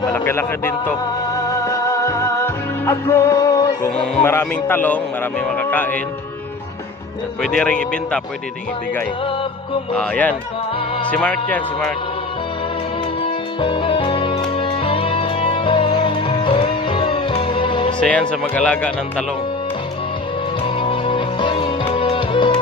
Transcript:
Malaki-laki din to. Kung maraming talong, maraming makakain. Pwede ring ibenta, pwede ring ibigay. Yan. Si Mark yan, si Mark. Isa yan sa mag-alaga ng talong.